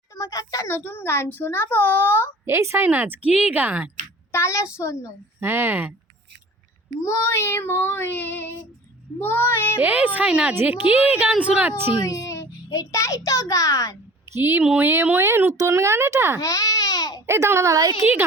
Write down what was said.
তোমাকে একটা নতুন গান শোনাবো। এই সাইনাজ, কি গান? তাহলে শোনো। হ্যাঁ। মোয়ে মোয়ে মোয়ে। এই সাইনাজ, এ কি গান শোনাচ্ছিস? এটাই তো গান। কি মোয়ে মোয়ে, নতুন গান এটা? হ্যাঁ। এই দাঁড়া দাঁড়া, এ কি গান?